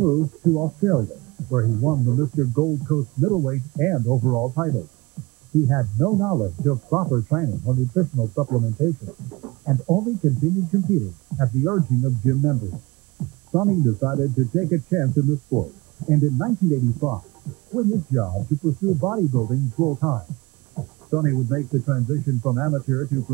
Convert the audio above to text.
Moved to Australia, where he won the Mr. Gold Coast middleweight and overall titles. He had no knowledge of proper training or nutritional supplementation and only continued competing at the urging of gym members. Sonny decided to take a chance in the sport and in 1985 quit his job to pursue bodybuilding full-time. Sonny would make the transition from amateur to